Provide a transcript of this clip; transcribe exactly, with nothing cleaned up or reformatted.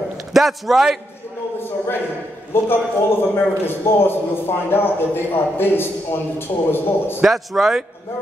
That's right. If you didn't know this already, look up all of America's laws and you'll find out that they are based on the Torah's laws. That's right.